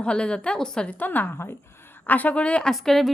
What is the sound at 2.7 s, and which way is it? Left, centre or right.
Speech, centre.